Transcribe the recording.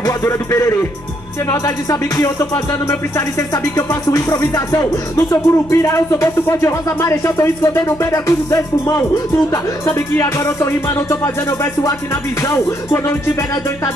Voadora do Pererê. Sem maldade, sabe que eu tô fazendo meu freestyle, cê sabe que eu faço improvisação. Não sou curupira, eu sou boto cor de rosa, marechal, tô escondendo o bebê com os dois pulmão. Puta, sabe que agora eu tô rimando, tô fazendo verso aqui na visão. Quando eu tiver na doitada.